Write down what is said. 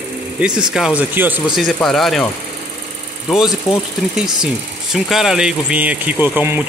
Esses carros aqui, ó, se vocês repararem, ó, 12.35. Se um cara leigo vir aqui colocar um